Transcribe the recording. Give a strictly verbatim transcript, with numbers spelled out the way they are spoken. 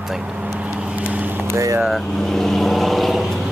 Thing. They uh.